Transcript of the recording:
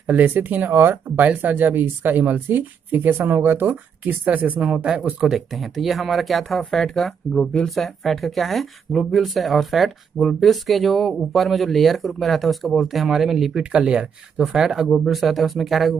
Lecithin और bile salt जब इसका इमल्सिफिकेशन होगा तो किस तरह से इसमें होता है उसको देखते हैं। तो ये हमारा क्या था, फैट का ग्लोब्यूल्स है। फैट का क्या है, ग्लोब्यूल्स है। और फैट ग्लोब्यूल्स के जो ऊपर में जो लेयर के रूप में रहता है उसको बोलते हैं हमारे में लिपिड का लेयर। जो फैट और ग्लोब्यूल्स रहता है उसमें क्या रहेगा,